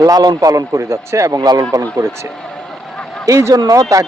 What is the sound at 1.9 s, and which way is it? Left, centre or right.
Speech, right.